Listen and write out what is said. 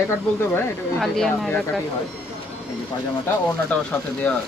কাট বলতে পারেন, এটা আলিয়া নায়রা কাট। হয়। এই যে পায়জামাটা, ওড়নাটাও সাথে দেওয়া।